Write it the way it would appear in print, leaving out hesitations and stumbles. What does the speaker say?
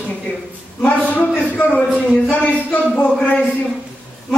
Маршрути скорочені, замість 102 рейсів.